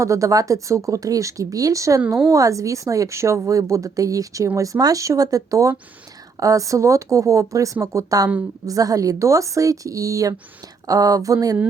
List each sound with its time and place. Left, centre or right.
0.0 s a woman's voice: right